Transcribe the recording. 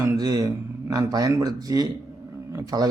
வந்து நான் பயன்படுத்தி பல.